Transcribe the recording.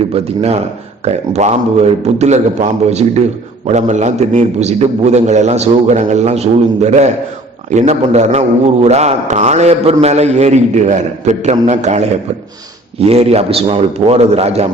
பார்த்தீங்கன்னா பாம்பு புத்துல இருக்க பாம்பை வச்சுக்கிட்டு உடம்பெல்லாம் திருநீர் பூசிட்டு பூதங்களெல்லாம் சிவகணங்கள்லாம் சூழ்ந்தர என்ன பண்ணுறாருன்னா ஊர் ஊரா காளையப்பர் மேலே ஏறிக்கிட்டு வேற. பெற்றம்னா காளையப்பர் ஏறி அப்படி சும்மா அப்படி போகிறது ராஜா.